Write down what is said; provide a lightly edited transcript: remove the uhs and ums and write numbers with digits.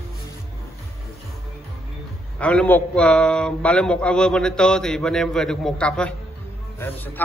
A301, 301 AV monitor thì bên em về được một cặp thôi. Em sẽ tháo.